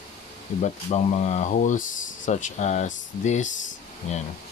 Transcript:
Iba't ibang mga holes such as this. Yan.